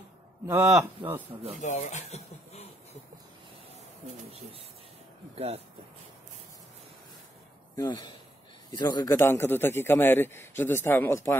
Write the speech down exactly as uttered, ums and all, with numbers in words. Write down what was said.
No, zostaw, zostaw. Dobra. To już jest gaz taki. No. I trochę gadanka do takiej kamery, że dostałem od pana.